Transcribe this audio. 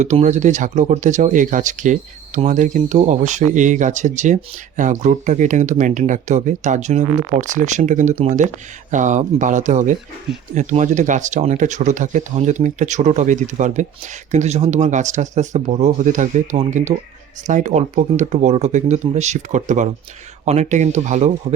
তো তোমরা যদি ঝাঁকড়ো করতে চাও এই গাছকে, তোমাদের কিন্তু অবশ্যই এই গাছের যে গ্রোথটাকে এটা কিন্তু মেনটেন রাখতে হবে। তার জন্য কিন্তু পট সিলেকশনটা কিন্তু তোমাদের বাড়াতে হবে। তোমার যদি গাছটা অনেকটা ছোট থাকে তখন যে তুমি একটা ছোটো টবে দিতে পারবে, কিন্তু যখন তোমার গাছটা আস্তে আস্তে বড় হতে থাকবে তখন কিন্তু স্লাইট অল্প কিন্তু একটু বড় টবে কিন্তু তোমরা শিফট করতে পারো, অনেকটা কিন্তু ভালো হবে।